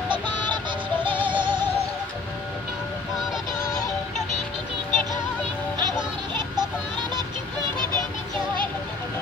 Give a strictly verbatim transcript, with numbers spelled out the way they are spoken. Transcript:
Hippopotamus.